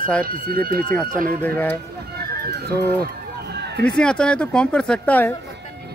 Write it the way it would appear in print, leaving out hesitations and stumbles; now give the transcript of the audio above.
शायद इसीलिए फिनिशिंग अच्छा नहीं दिख रहा है। तो फिनिशिंग अच्छा नहीं तो कम कर सकता है।